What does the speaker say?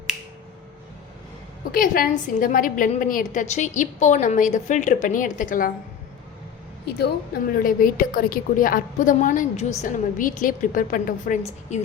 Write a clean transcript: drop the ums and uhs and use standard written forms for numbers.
Okay friends, இந்த மாதிரி blend பண்ணி எடுத்தாச்சு. இப்போது நம்ம இதை ஃபில்ட்ரு பண்ணி எடுத்துக்கலாம். இதோ நம்மளுடைய வெயிட்டை குறைக்கக்கூடிய அற்புதமான ஜூஸை நம்ம வீட்டிலே ப்ரிப்பேர் பண்ணிட்டோம் ஃப்ரெண்ட்ஸ். இது.